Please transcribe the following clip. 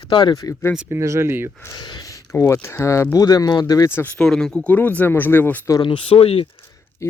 Гектарів і, в принципі, не жалію. От. Будемо дивитися в сторону кукурудзи, можливо, в сторону сої.